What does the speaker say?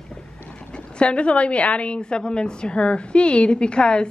Sam doesn't like me adding supplements to her feed because